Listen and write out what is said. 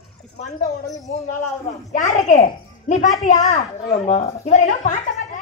மண்டை உடஞ்சு 3 நாள் ஆகுதான். யாருக்கு? நீ பாத்தியா? தெரியலம்மா. இவர் என்ன பாட்ட.